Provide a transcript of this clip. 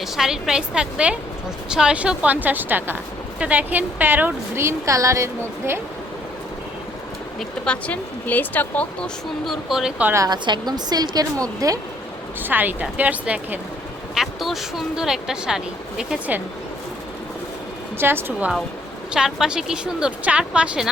শাড়ির প্রাইস থাকবে 650 টাকা। এটা দেখেন প্যারট গ্রিন কালারের মধ্যে দেখতে পাচ্ছেন, গ্লেজটা কত সুন্দর করে করা আছে, একদম সিল্কের মধ্যে শাড়িটা। ভিউয়ার্স দেখেন এত সুন্দর একটা শাড়ি, দেখেছেন? Just wow. চারপাশে কি সুন্দর, চারপাশে না।